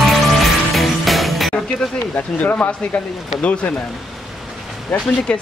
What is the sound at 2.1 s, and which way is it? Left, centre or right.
Speech, left.